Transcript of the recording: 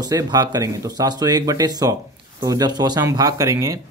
से भाग करेंगे तो 701/100, तो जब 100 से हम भाग करेंगे।